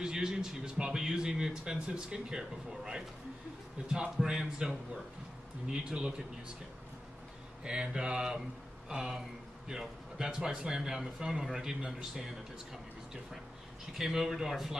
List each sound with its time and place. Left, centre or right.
0.0 s a man's voice: centre
7.6 s speech: centre
8.8 s a sound: centre
9.7 s speech: centre
13.9 s a man's voice: centre